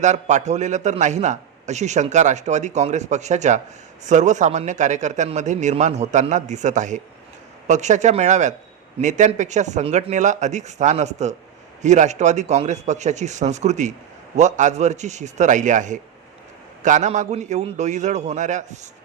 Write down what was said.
पाठवलेलं तर नाही ना, अशी शंका राष्ट्रवादी काँग्रेस पक्षाच्या सर्वसामान्य कार्यकर्त्यांमध्ये निर्माण होताना दिसत आहे. पक्षाच्या मेळाव्यात नेत्यांपेक्षा संघटनेला अधिक स्थान असतं, ही राष्ट्रवादी काँग्रेस पक्षाची संस्कृती व आजवरची शिस्त राहिली आहे. कानामागून येऊन डोईजड होणाऱ्या.